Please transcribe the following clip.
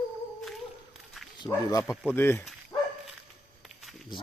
Subir lá para poder.